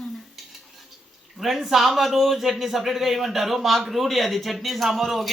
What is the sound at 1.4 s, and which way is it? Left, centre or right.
A man's voice, centre.